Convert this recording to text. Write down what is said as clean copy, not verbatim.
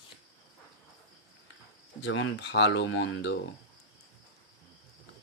যেমন ভালো মন্দ।